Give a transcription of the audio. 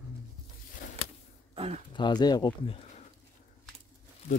Taze ya kopmuyor. Dur.